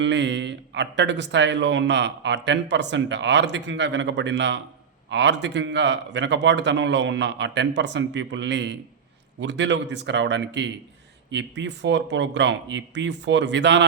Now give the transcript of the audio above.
అట్టడుగు స్థాయిలో ఉన్న ఆ 10% ఆర్థికంగా వెనుకబడిన, ఆర్థికంగా వెనుకబాటుతనంలో ఉన్న ఆ 10% పీపుల్ని వృద్ధిలోకి తీసుకురావడానికి ఈ P4 programme, ఈ P4 విధానాన్ని.